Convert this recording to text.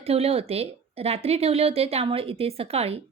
ठेवले होते, रात्री ठेवले होते, त्यामुळे इथे सकाळी.